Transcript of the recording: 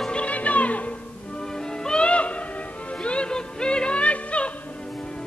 Sur les dalles. Oh, Dieu nous délaisse.